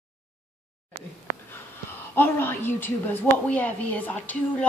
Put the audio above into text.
All right, YouTubers, what we have here is our two